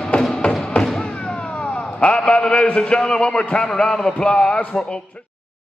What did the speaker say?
How about it, ladies and gentlemen, one more time, a round of applause for Old.